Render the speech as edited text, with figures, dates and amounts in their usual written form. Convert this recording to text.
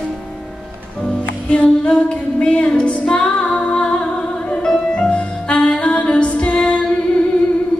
You look at me and smile, I understand.